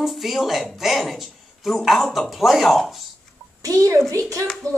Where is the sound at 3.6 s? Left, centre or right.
Right.